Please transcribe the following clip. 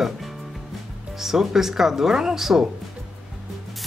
Sou pescador ou não sou?